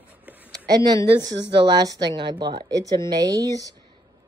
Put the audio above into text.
And then this is the last thing I bought. It's a maze.